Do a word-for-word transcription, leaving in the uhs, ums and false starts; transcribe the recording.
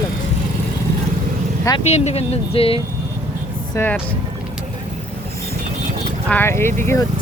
Happy Independence Day, sir. আর এইদিকে হচ্ছে।